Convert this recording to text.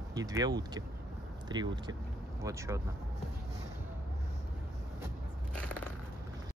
И две утки. Три утки. Вот еще одна.